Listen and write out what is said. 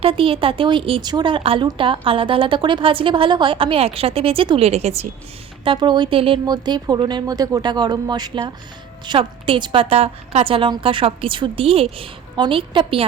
দিয়ে তাতে ওই এঁচোড় আর আলুটা আলাদা আলাদা করে ভাজলে ভালো হয়, আমি একসাথে ভেজে তুলে রেখেছি। তারপর ওই তেলের মধ্যে ফোড়নের মধ্যে গোটা গরম মশলা, সব তেজপাতা, কাঁচা লঙ্কা সব কিছু দিয়ে অনেকটা পেঁয়াজ।